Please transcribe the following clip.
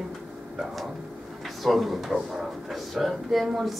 Da. Totul într-o paranteză. De mulți.